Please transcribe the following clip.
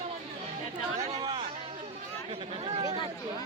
দেখাচ্ছি।